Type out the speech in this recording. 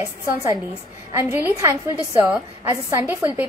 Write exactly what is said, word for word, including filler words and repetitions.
Tests on Sundays. I'm really thankful to Sir as a Sunday full paper.